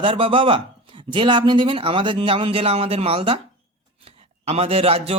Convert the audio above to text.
বা বাবা। জেলা আপনি দেবেন, আমাদের যেমন জেলা আমাদের মালদা, আমাদের রাজ্য।